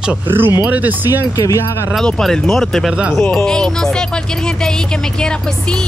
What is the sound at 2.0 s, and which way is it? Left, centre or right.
Speech, centre.